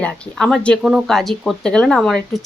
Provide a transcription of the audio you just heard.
রাখি। আমার যে কোনো কাজই করতে গেলে না আমার একটু।